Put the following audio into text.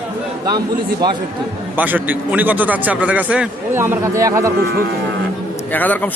দাম বলেছি 62। 62। উনি কত চাচ্ছে আপনাদের কাছে? ওই আমার কাছে 1000 কম 70। 1000 কম।